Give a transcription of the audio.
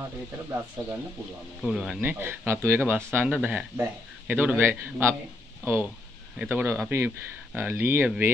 විතර බස්ස ගන්න පුළුවන්. පුළුවන් නේ. රතු එක බස්සන්න බෑ. බෑ. එතකොට ඔව්. එතකොට අපි ලීය.